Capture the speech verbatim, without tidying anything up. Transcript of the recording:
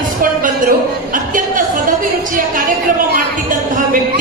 ನಡೆಸ್ಕೊಂಡು ಬಂದ್ರು. ಅತ್ಯಂತ ಸದಭಿರುಚಿಯ ಕಾರ್ಯಕ್ರಮ ಮಾಡ್ತಿದ್ದಂತಹ ವ್ಯಕ್ತಿ.